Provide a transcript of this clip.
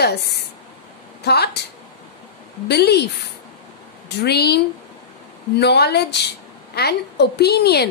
Thought, belief, dream, knowledge and opinion.